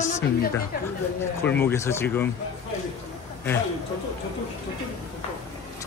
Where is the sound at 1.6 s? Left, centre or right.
Centre.